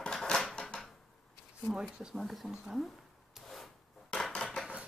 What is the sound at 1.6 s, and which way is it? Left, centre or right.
Speech, centre.